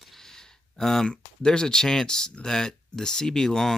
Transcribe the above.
There's a chance that the CBLong